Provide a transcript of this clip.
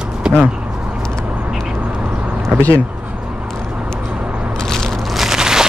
Nah. Habisin.